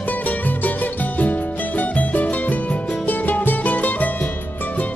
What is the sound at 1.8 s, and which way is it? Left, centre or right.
Music, left.